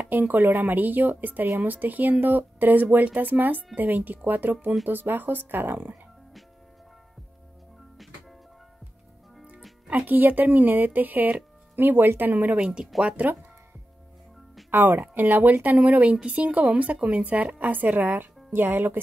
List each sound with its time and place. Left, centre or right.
0.1 s speech: right
9.8 s speech: right
12.5 s speech: centre
13.0 s speech: right
14.7 s speech: right